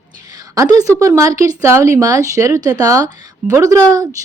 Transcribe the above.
આ super market સાવલીમાં શરૂ થતા વડોદરા.